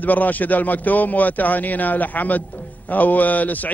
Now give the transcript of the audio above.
بن راشد المكتوم، وتهانينا لحمد أو لسعيد.